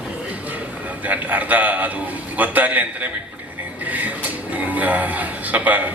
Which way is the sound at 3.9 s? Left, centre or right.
Right.